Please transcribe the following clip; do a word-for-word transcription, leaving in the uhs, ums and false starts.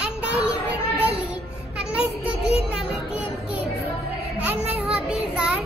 And I live in Delhi and I study in Amity N K G and my hobbies are.